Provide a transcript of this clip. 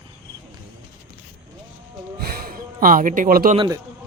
ആ കിട്ടി, കുളത്ത് വന്നിട്ടുണ്ട്.